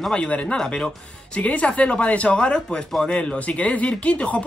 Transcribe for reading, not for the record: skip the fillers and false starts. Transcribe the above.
No va a ayudar en nada, pero si queréis hacerlo para desahogaros, pues ponedlo. Si queréis decir quinto hijo.